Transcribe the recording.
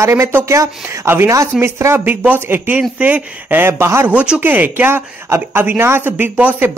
बारे में। तो क्या अविनाश मिश्रा बिग बॉस 18 से बाहर हो चुके हैं? क्या अब अविनाश बिग बॉस से?